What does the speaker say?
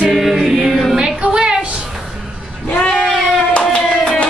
You. Make a wish. Yay!